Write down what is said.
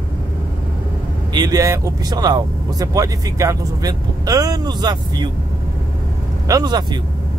Ele é opcional. Você pode ficar com o sofrimento por anos a fio. Anos a fio.